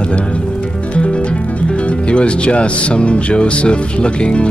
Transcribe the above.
He was just some Joseph looking.